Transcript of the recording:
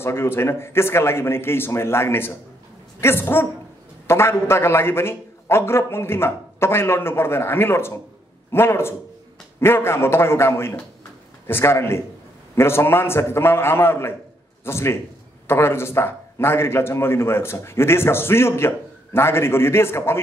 सकेको छैन, त्यसका लागि पनि केही समय लाग्नेछ। त्यसको तदारुकताका लागि पनि अग्रपंक्तिमा तपाईँ लड्नु पर्दैन, हामी लड्छौँ, म लड्छु, मेरो काम हो, तपाईँको काम होइन। त्यसकारणले मेरो सम्मान छ ती तमाम आमाहरूलाई जसले तपाईँहरू जस्ता नागरिकलाई जन्म दिनुभएको छ, यो देशका सुयोग्य नागरिकहरू, यो देशका भविष्य।